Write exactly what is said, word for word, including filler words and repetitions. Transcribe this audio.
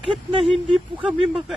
Kahit na hindi po kami maka